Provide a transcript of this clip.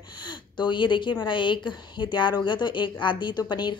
तो ये देखिए मेरा एक ये तैयार हो गया। तो एक आधी तो पनीर।